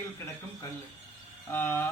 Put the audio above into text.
கிடக்கும் கல்.